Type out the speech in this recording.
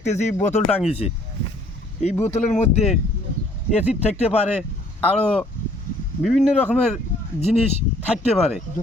দেখতেছি বোতল টাঙিয়েছে, এই বোতলের মধ্যে অ্যাসিড থাকতে পারে, আরও বিভিন্ন রকমের জিনিস থাকতে পারে।